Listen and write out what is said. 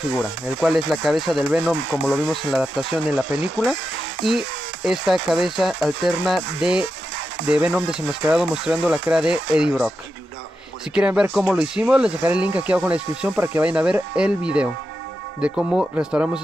Figura, el cual es la cabeza del Venom como lo vimos en la adaptación de la película, y esta cabeza alterna de Venom desenmascarado mostrando la cara de Eddie Brock. Si quieren ver cómo lo hicimos, les dejaré el link aquí abajo en la descripción para que vayan a ver el video de cómo restauramos.